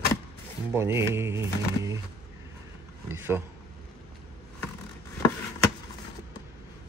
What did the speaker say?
3번이 어딨어?